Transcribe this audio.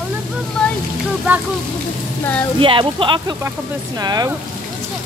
I'm gonna put my coat back on for the snow. Yeah, we'll put our coat back on for the snow.